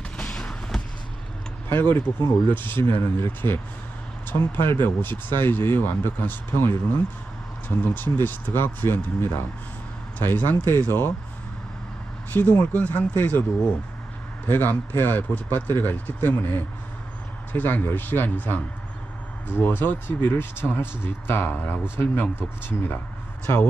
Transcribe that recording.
팔걸이 부분을 올려주시면 이렇게 1850 사이즈의 완벽한 수평을 이루는 전동 침대 시트가 구현됩니다. 자, 이 상태에서 시동을 끈 상태에서도 100A의 보조 배터리가 있기 때문에 최장 10시간 이상 누워서 TV를 시청할 수도 있다라고 설명 덧붙입니다. 자,